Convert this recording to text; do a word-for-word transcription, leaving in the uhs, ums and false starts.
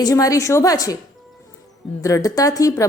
જ મારી શોભા છે. દ્રઢતાથી.